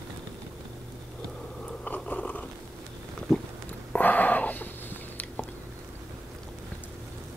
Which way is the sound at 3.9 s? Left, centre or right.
Left.